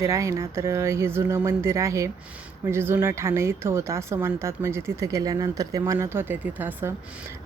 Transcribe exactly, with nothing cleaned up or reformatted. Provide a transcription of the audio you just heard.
आहे ना, तर हे जुनं मंदिर आहे, म्हणजे जुनं ठाणं इथं होतं असं म्हणतात. म्हणजे तिथं गेल्यानंतर ते म्हणत होते तिथं असं.